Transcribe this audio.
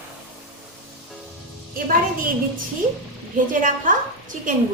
এবারে দিয়ে দিচ্ছি ভেজে রাখা চিকেনগুলো।